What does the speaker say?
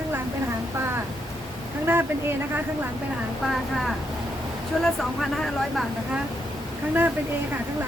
ข้างหลังเป็นหางปลา ข้างหน้าเป็น A นะคะ ข้างหลังเป็นหางปลาค่ะ ชุดละ 2,500 บาทนะคะ ข้างหน้าเป็น A ค่ะ ข้างหลัง